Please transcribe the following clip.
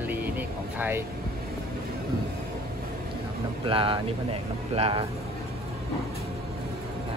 ลีนี่ของไทย น้ำปลา นี่แผนกน้ำปลา